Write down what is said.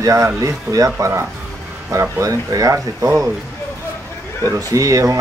Ya listo ya para poder entregarse y todo. Pero sí es un